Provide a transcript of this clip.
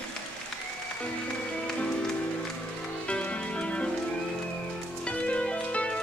(no speech)